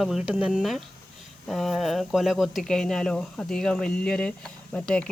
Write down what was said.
വീട്ടിൽ നിന്ന് തന്നെ കൊല കൊത്തിക്കഴിഞ്ഞാലോ അധികം വലിയൊരു മറ്റേ.